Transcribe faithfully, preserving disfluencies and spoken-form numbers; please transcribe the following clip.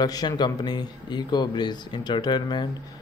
Production company Eco Bridge Entertainment.